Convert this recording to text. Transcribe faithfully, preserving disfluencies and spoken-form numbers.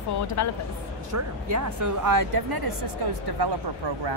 For developers? Sure, yeah. So uh, DevNet is Cisco's developer program.